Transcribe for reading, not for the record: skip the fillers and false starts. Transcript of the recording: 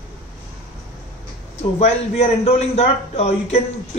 So while we are enrolling that, you can